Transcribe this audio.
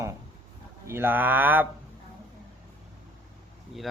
ยีราฟ ยี